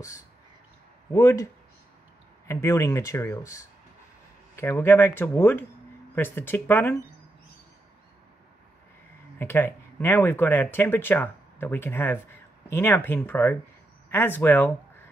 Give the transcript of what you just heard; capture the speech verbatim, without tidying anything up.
Wood and building materials. Okay, we'll go back to wood, press the tick button. Okay, now we've got our temperature that we can have in our pin probe, as well.